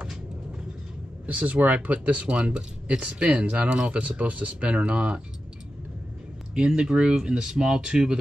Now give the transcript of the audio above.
This is where I put this one, but it spins. I don't know if it's supposed to spin or not. In the groove, in the small tube of the